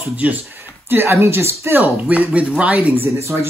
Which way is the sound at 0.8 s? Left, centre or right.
Right.